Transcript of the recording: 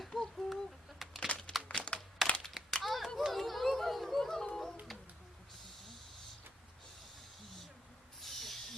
Kuku.